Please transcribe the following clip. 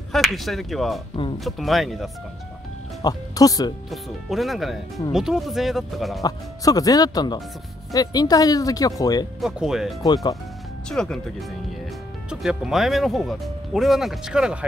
早く打ちたい時はちょっと前に出す感じか。あ、トス。トスを。俺なんかね、もともと前衛だったから。あ、そうか、前衛だったんだ。そう。え、インターハイ出た時は後衛？は後衛。後衛か。中学の時前衛。ちょっとやっぱ前目の方が俺はなんか力が入